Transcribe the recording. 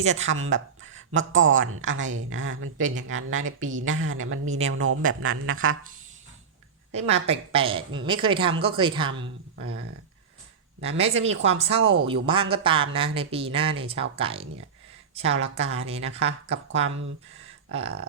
จะทำแบบมาก่อนอะไรนะ มันเป็นอย่างนั้นนะในปีหน้าเนี่ยมันมีแนวโน้มแบบนั้นนะคะ ให้มาแปลกๆ ไม่เคยทำก็เคยทำ นะแม้จะมีความเศร้าอยู่บ้างก็ตามนะ ในปีหน้าในชาวไก่เนี่ย ชาวลากาเนี่ยนะคะ กับความ